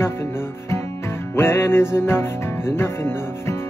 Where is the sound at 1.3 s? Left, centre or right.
Left.